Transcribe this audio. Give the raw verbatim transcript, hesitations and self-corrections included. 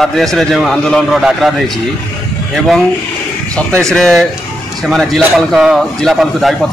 ଦେଶରେ ଯେଉଁ ଆନ୍ଦୋଳନର ଡାକରା ଦେଇଛି ଏବଂ ସତେଇଶରେ ସେମାନେ ଜିଲ୍ଲାପାଳଙ୍କ ଜିଲ୍ଲାପାଳଙ୍କୁ ଦାବିପତ୍ର।